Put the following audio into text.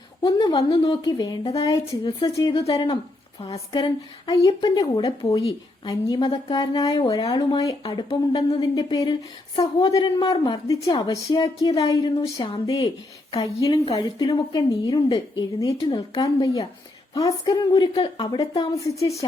ഒന്ന് വന്നു നോക്കി വേണ്ടതായ ചികിത്സ ചെയ്തു തരണം. ഭാസ്കരൻ അയ്യപ്പന്റെ കൂടെ പോയി. അന്യമതക്കാരനായ ഒരാളുമായി അടുപ്പമുണ്ടെന്നതിന്റെ പേരിൽ സഹോദരന്മാർ മർദ്ദിച്ച് അവശയാക്കിയതായിരുന്നു ശാന്തയെ. കയ്യിലും കഴുത്തിലുമൊക്കെ നീരുണ്ട്. എഴുന്നേറ്റ് നിൽക്കാൻ വയ്യ. ഭാസ്കരൻ ഗുരുക്കൾ അവിടെ താമസിച്ച്.